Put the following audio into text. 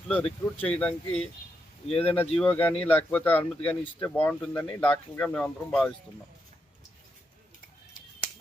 Recruit చేయడానికి ఏదైనా GO కానీ లేకపోతే అనుమతి కానీ ఇస్తే బాగుంటుందని డాక్టర్గా మేమందరం భావిస్తున్నాం.